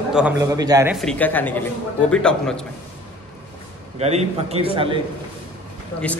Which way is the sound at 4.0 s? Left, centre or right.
Right.